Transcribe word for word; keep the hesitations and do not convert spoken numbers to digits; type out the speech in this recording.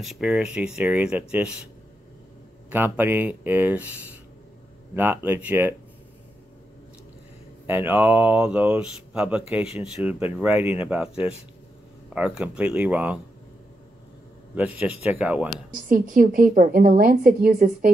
Conspiracy theory that this company is not legit, and all those publications who've been writing about this are completely wrong. Let's just check out one. H C Q paper in The Lancet uses fake.